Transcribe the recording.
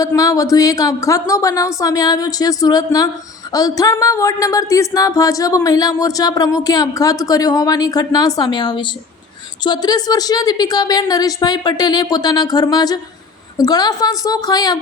સુરતમાં વધુ એક આપઘાતનો બનાવ સામે આવ્યો છે. સુરતના અલથાણમાં વોર્ડ નંબર 30ના ભાજપ મહિલા મોરચા પ્રમુખે આપઘાત કર્યો હોવાની ઘટના સામે આવી છે. 34 વર્ષીય દીપિકાબેન નરેશભાઈ પટેલે પોતાના ઘરમાં જ ગળાફાંસો ખાઈ.